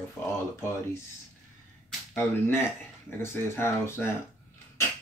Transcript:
For all the parties. Other than that, like I said, it's hot outside.